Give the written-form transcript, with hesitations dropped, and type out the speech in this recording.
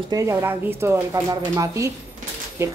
Ustedes ya habrán visto el canal de Mati.